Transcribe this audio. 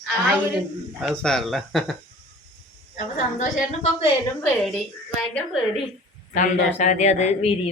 അത് സാരല്ല. അപ്പൊ സന്തോഷേട്ടന് ഇപ്പൊ പേരും പേടി, ഭയങ്കര പേടി. സന്തോഷാദ്യം അത് വിരി.